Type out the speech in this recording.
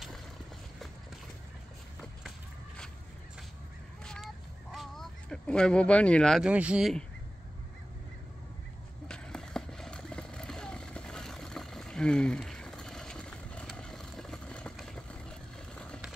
外婆帮你拿东西。嗯。